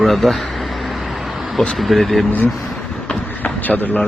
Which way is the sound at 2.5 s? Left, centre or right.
Centre.